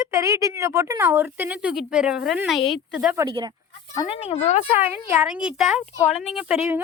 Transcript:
பெரிய டின்னில் போட்டு நான் ஒருத்தனே தூக்கிட்டு போயிடுறேன் ஃப்ரெண்ட். நான் 8th தான் படிக்கிறேன். வந்து நீங்கள் விவசாயம் இறங்கிட்டா குழந்தைங்க பெரியவங்க.